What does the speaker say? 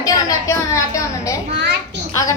అట్టే ఉండండి, అట్టే ఉండండి, అట్టే ఉండండి. ఆగండి.